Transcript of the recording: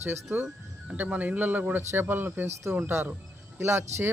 చేస్తూ, అంటే మన ఇళ్ళల్లో కూడా చేపలను పెంచుతూ ఉంటారు. ఇలా.